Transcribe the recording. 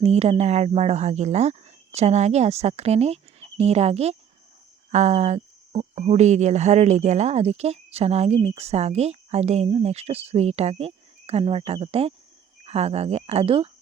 ನೀರನ್ನು ಆ್ಯಡ್ ಮಾಡೋ ಹಾಗಿಲ್ಲ. ಚೆನ್ನಾಗಿ ಆ ಸಕ್ಕರೆನೇ ನೀರಾಗಿ ಆ ಹುಡಿ ಇದೆಯಲ್ಲ, ಹರಳಿದೆಯಲ್ಲ, ಅದಕ್ಕೆ ಚೆನ್ನಾಗಿ ಮಿಕ್ಸ್ ಆಗಿ ಅದೇ ಇನ್ನು ನೆಕ್ಸ್ಟು ಸ್ವೀಟಾಗಿ ಕನ್ವರ್ಟ್ ಆಗುತ್ತೆ. ಹಾಗಾಗಿ ಅದು.